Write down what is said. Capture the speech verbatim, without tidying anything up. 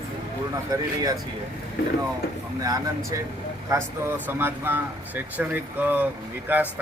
પૂર્ણ કરી રહ્યા છીએ, એનો અમને આનંદ છે. ખાસ તો સમાજમાં શૈક્ષણિક અ, વિકાસ.